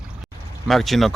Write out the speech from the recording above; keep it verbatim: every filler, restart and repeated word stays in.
Marcin.